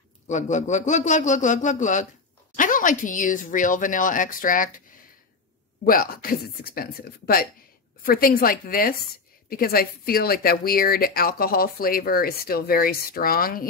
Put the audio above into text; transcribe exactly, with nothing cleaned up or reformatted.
Glug, glug, glug, glug, glug, glug, glug, glug, glug. I don't like to use real vanilla extract. Well, 'cause it's expensive. But for things like this, because I feel like that weird alcohol flavor is still very strong.